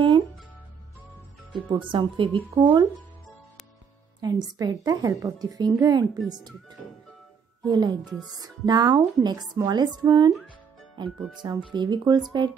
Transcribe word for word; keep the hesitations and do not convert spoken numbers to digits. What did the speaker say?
We put some Fevicol and spread the help of the finger and paste it here like this. Now next smallest one, and put some Fevicol spread.